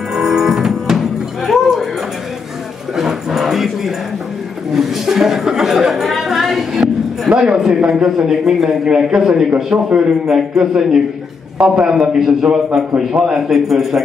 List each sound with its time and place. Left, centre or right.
0.1 s music: centre
3.0 s music: centre
4.7 s a sound: centre
8.8 s a man's voice: centre
12.9 s a man's voice: right
13.3 s a man's voice: centre